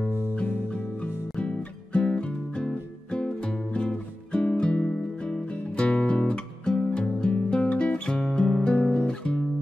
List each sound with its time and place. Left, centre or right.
1.4 s music: left
8.8 s guitar: left